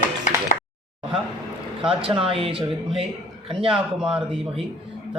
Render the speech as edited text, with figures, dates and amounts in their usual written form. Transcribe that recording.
కాచనాయే చ విద్మహే కన్యాకుమార ధీమహి.